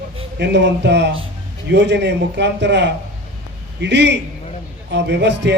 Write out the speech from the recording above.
ಎನ್ನುವಂಥ ಯೋಜನೆಯ ಮುಖಾಂತರ ಇಡೀ ಆ ವ್ಯವಸ್ಥೆಯ.